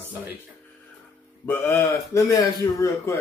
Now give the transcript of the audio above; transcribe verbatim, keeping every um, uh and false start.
Psych. But uh, let me ask you a real question.